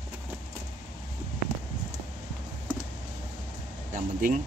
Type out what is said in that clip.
Yang penting.